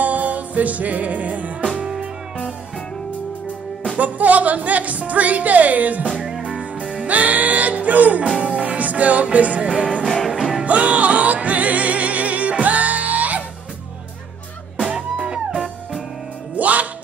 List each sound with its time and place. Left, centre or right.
0.0 s music: right
3.9 s music: right
14.8 s music: right
16.5 s music: right